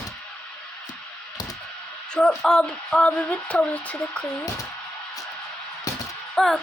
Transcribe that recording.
Şu an abimin tabletini kırıyor. Aa,